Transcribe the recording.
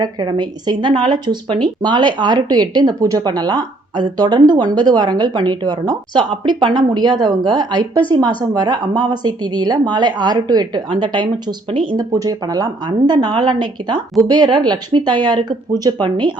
வியாழக்கிழமை. ஸோ இந்த நாளை சூஸ் பண்ணி மாலை 6 to 8 இந்த பூஜை பண்ணலாம். அது தொடர்ந்து 9 வாரங்கள் பண்ணிட்டு வரணும். ஸோ அப்படி பண்ண முடியாதவங்க ஐப்பசி மாதம் வர அமாவாசை திதியில மாலை 6 to 8 அந்த டைமை சூஸ் பண்ணி இந்த பூஜையை பண்ணலாம். அந்த நாள் அன்னைக்கு தான் குபேரர் லக்ஷ்மி தாயாருக்கு பூஜை பண்ணி